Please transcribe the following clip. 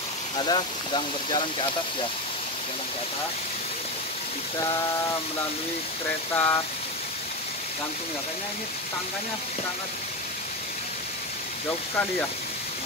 Ada sedang berjalan ke atas ya, jalan ke atas bisa melalui kereta gantung ya. Kayaknya ini tangganya sangat jauh sekali ya.